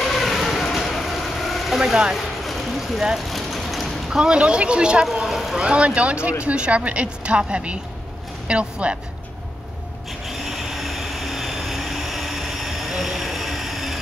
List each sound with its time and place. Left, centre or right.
0.0 s vehicle: centre
2.1 s a sound: centre
3.3 s vehicle: centre
4.1 s a woman's voice: centre
5.0 s speech: centre
5.6 s a woman's voice: right
10.2 s vehicle: centre